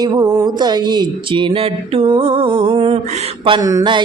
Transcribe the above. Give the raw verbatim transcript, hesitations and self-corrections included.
ఊత ఇచ్చినట్టు పన్న.